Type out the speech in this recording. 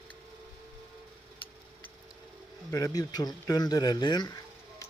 Böyle bir tur döndürelim.